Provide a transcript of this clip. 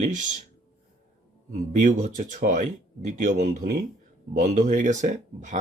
বিয়োগ হচ্ছে 6, দ্বিতীয় বন্ধনী বন্ধ হয়ে গেছে, ভাগ।